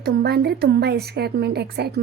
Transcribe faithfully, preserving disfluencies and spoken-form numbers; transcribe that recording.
ತುಂಬ ಅಂದರೆ ತುಂಬ ಎಕ್ಸೈಟ್ಮೆಂಟ್ ಎಕ್ಸೈಟ್ಮೆಂಟ್.